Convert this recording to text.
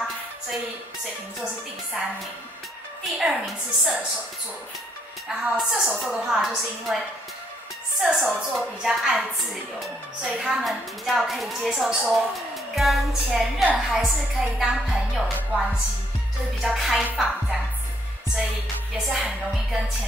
所以水瓶座是第三名，第二名是射手座。然后射手座的话，就是因为射手座比较爱自由，所以他们比较可以接受说跟前任还是可以当朋友的关系，就是比较开放这样子，所以也是很容易跟前